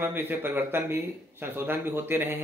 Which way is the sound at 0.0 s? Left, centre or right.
Right.